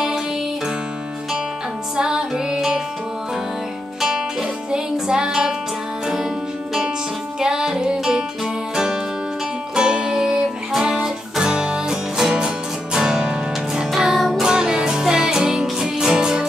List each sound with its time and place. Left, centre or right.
2.0 s music: centre
4.0 s music: centre
7.3 s music: centre
13.9 s music: centre
14.4 s music: centre